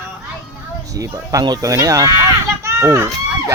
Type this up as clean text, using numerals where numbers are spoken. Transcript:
Si pangot ka nga niya. Oh.